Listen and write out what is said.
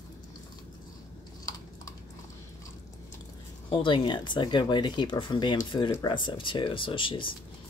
Holding it's a good way to keep her from being food aggressive too, so she's